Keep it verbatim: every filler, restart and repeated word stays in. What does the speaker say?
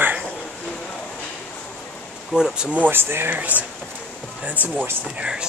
Going up some more stairs and some more stairs.